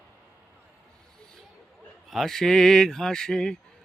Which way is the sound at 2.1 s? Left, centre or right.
Centre.